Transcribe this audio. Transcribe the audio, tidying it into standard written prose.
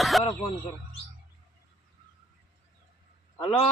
બરો ફોન કરો. હલો.